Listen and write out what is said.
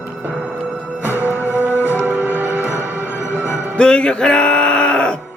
돌격하라!